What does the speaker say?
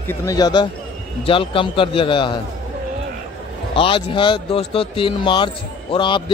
कितने ज़्यादा जल कम कर दिया गया है। आज है दोस्तों 3 मार्च और आप।